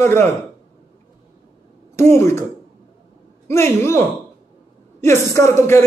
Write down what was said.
Grande? Pública? Nenhuma. E esses caras estão querendo.